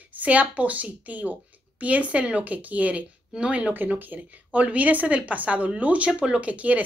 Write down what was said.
Sea positivo. Piense en lo que quiere, no en lo que no quiere. Olvídese del pasado. Luche por lo que quiere.